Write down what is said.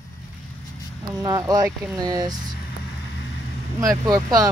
I'm not liking this. My poor pump.